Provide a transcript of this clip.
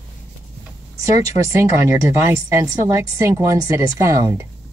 Search for Sync on your device and select Sync once it is found.